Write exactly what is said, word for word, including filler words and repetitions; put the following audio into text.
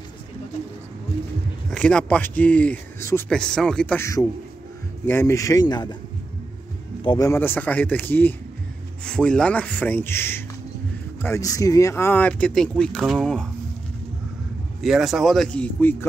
Aqui na parte de suspensão aqui tá show. Ninguém vai mexer em nada. O problema dessa carreta aqui foi lá na frente. O cara disse que vinha. Ah, é porque tem cuicão, ó. E era essa roda aqui, cuicão.